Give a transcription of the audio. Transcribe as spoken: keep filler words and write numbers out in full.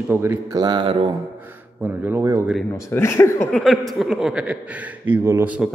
Gris claro. Bueno, yo lo veo gris, no sé de qué color tú lo ves. Y goloso.